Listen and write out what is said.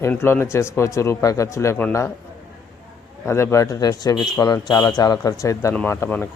ఇంట్లోనే చేసుకోవచ్చు రూపాయి ఖర్చు లేకుండా. అదే బయట టెస్ట్ చేయించుకోవాలని చాలా చాలా ఖర్చు అవుతుంది అన్నమాట మనకి.